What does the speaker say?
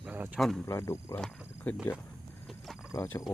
ปลาช่อนปลาดุกปลาขึ้นเยอะ ปลาชะอม